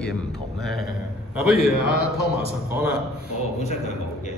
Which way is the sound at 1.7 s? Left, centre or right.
Left.